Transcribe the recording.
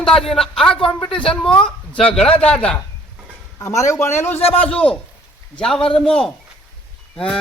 અંદાજીના આ કોમ્પિટિશનમાં ઝઘડા થતા. અમારે એવું બનેલું છે પાછું જ્યાં વર્ગમાં.